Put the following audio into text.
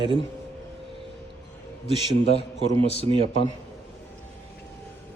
Dışında korumasını yapan.